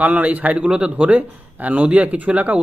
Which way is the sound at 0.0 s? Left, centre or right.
Right.